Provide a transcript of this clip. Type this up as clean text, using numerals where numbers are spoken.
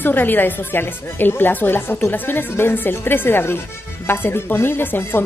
Sus realidades sociales. El plazo de las postulaciones vence el 13 de abril. Bases disponibles en